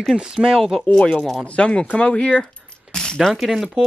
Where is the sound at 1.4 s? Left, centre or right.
Left.